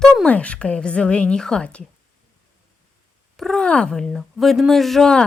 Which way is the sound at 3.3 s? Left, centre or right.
Centre.